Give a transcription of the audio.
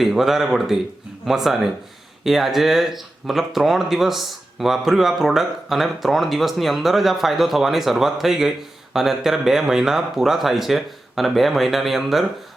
વધારે પડતી મસાની, એ આજે મતલબ 3 દિવસ વાપર્યું આ પ્રોડક્ટ અને 3 દિવસની અંદર જ આ ફાયદો થવાની શરૂઆત થઈ ગઈ અને અત્યારે 2 મહિના પૂરા થાય છે અને 2 મહિનાની અંદર.